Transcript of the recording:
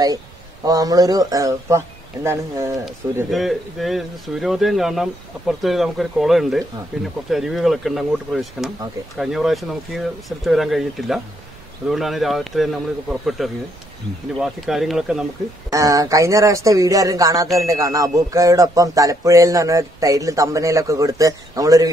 അപ്പോൾ നമ്മളൊരു എന്താണ് സൂര്യോദയം, ഇത് സൂര്യോദയം കാണാം. അപ്പുറത്ത് നമുക്കൊരു കുളമുണ്ട്, പിന്നെ കുറച്ച് അരുവികളൊക്കെ ഉണ്ട്, അങ്ങോട്ട് പ്രവേശിക്കണം. കഴിഞ്ഞ പ്രാവശ്യം നമുക്ക് ഈ സ്ഥലത്ത് വരാൻ കഴിഞ്ഞിട്ടില്ല, അതുകൊണ്ടാണ് രാത്രി നമ്മൾ പുറപ്പെട്ടിറങ്ങിയത്. ഇനി ബാക്കി കാര്യങ്ങളൊക്കെ നമുക്ക് കഴിഞ്ഞ പ്രാവശ്യത്തെ വീഡിയോ ആരും കാണാത്തവരുണ്ട് കാണാം. അബൂക്കയോടൊപ്പം തലപ്പുഴയിൽ എന്ന് പറഞ്ഞ ടൈറ്റിൽ തമ്പനയിലൊക്കെ കൊടുത്ത് നമ്മളൊരു.